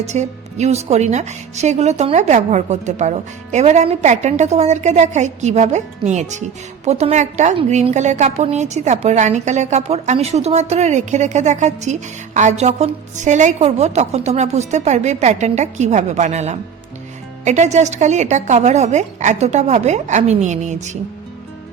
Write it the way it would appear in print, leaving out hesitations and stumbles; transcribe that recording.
Use করি না, সেগুলো তোমরা ব্যবহার করতে পারো। এবার আমি প্যাটার্নটা তোমাদেরকে দেখাই কিভাবে নিয়েছি। প্রথমে একটা গ্রিন কালার কাপড় নিয়েছি, তারপর রানী কালার কাপড়। আমি শুধুমাত্র রেখে রেখে দেখাচ্ছি, আর যখন সেলাই করব তখন তোমরা বুঝতে পারবে প্যাটার্নটা কিভাবে বানালাম। এটা জাস্ট খালি এটা কাভার হবে এতটা ভাবে আমি নিয়ে নিয়েছি।